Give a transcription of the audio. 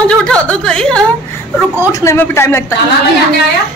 जो उठा दो कहीं। हाँ रुको, उठने में भी टाइम लगता है।